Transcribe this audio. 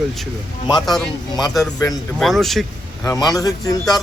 চলছিল। মাথার বেন্ড। মানসিক। হ্যাঁ, মানসিক চিন্তার।